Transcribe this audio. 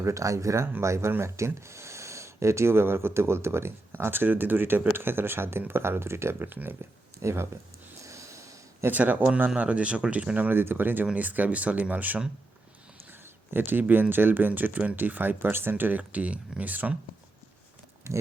Tablet আইভেরা বা ivermectin, এটিও ব্যবহার করতে বলতে পারি। আজকে যদি দুটি ট্যাবলেট খায় তাহলে 7 দিন পর আরও দুটি ট্যাবলেট নেবে, এভাবে। এছাড়া অন্যান্য আরও যে সকল ট্রিটমেন্ট আমরা দিতে পারি, যেমন স্ক্যাবিসল ইমালশন, এটি বেনজাইল বেনজোয়েট 25%-এর একটি মিশ্রণ।